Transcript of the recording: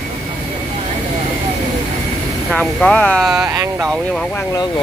Không có ăn đồ nhưng mà không có ăn lươn.